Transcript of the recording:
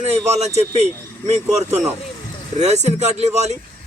ఇవ్వాలని చెప్పి మేము కోరుతున్నాం. రేషన్ కార్డులు ఇవ్వాలి.